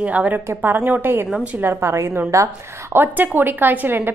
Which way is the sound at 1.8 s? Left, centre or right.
Right.